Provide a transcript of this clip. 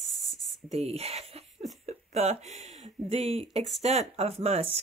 The extent of my